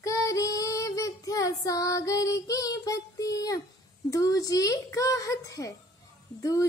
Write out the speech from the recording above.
करे विद्यासागर की बत्तियां। दूजी कहत है।